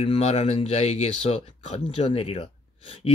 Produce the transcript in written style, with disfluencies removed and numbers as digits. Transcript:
말하는 자에게서 건져내리라.